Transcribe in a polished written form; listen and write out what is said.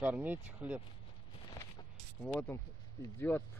Кормить хлеб. Вот он идет.